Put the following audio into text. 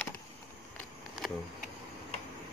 Tuh.